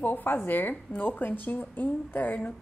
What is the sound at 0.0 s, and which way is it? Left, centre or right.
A woman's voice, left.